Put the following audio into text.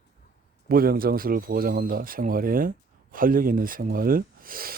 무병장수를 보장한다. 생활에 활력 있는 생활.